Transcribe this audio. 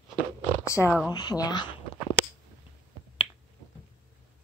So, yeah.